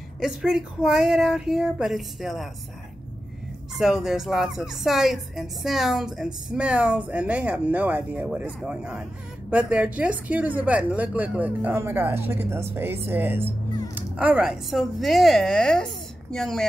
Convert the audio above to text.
It's pretty quiet out here, but it's still outside. So there's lots of sights and sounds and smells, and they have no idea what is going on. But they're just cute as a button. Look, look, look. Oh my gosh, look at those faces. All right, so this young man.